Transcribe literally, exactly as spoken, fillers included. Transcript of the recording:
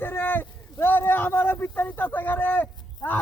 রে আরে আমার বিত্তানিতাছে রে।